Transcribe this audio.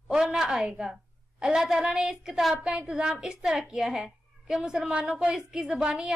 और न आएगा। अल्लाह ताला ने इस किताब का इंतज़ाम इस तरह किया है कि मुसलमानों को इसकी ज़बानी।